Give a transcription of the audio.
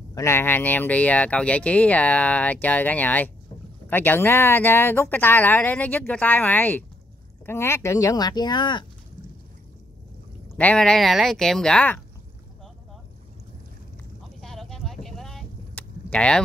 Bữa nay hai anh em đi câu giải trí chơi cả nhà ơi. Coi chừng nó rút cái tay lại để nó dứt vô tay mày. Cái ngát đừng giỡn mặt với nó. Đây mà đây nè, lấy kìm gỡ. Trời ơi.